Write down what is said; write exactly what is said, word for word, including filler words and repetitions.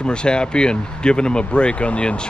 Customers happy and giving them a break on the insurance.